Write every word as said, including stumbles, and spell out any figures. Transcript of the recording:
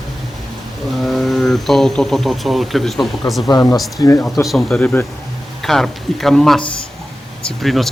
To, to, to, to, co kiedyś Wam pokazywałem na streamie, a to są te ryby karp ikan mas, Cyprinus.